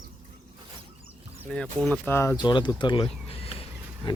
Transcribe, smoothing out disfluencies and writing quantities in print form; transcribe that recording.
आणि आपण आता जोरात उतरलोय. आणि.